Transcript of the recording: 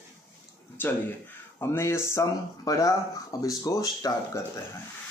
चलिए, हमने ये सम पढ़ा, अब इसको स्टार्ट करते हैं।